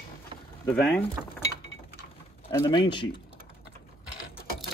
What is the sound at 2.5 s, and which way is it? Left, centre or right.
Speech, centre.